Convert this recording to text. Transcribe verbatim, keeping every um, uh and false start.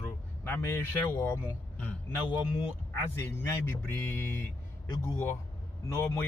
Na mehwɛ wɔn mo Mm. na wɔn mo asɛ nnwan bebree egu hɔ na wɔn.